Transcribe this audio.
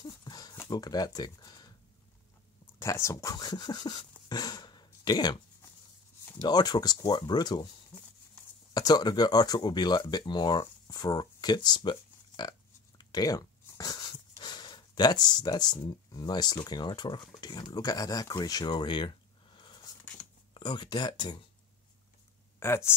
Look at that thing. That's some... Damn. The artwork is quite brutal. I thought the artwork would be like a bit more for kids, but damn. That's nice looking artwork. Damn, look at that creature over here. Look at that thing. That's